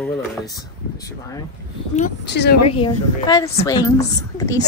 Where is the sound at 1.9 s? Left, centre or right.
Left.